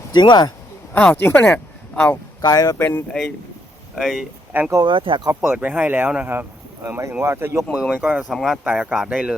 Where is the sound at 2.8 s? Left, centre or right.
Left.